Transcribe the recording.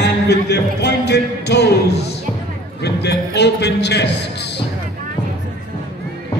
And with their pointed toes, with their open chests.